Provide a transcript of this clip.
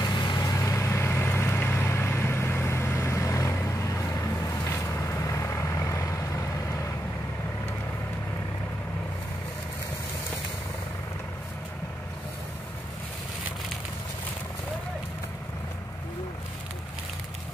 (no speech)